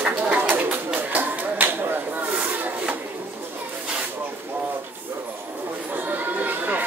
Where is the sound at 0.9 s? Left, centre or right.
Right.